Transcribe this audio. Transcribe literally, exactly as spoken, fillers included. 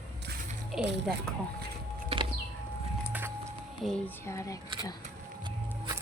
এই দেখো, এই যে আর একটা।